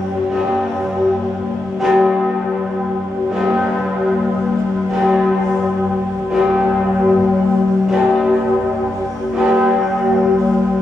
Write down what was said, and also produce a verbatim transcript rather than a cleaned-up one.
(no speech)